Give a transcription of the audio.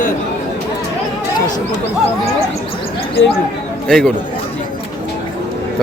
445 টাকা দেবো এই গরু। এই গরু।